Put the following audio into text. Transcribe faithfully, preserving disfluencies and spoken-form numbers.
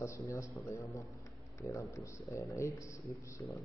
Sasvim jasno da imamo jedan plus e na x, y.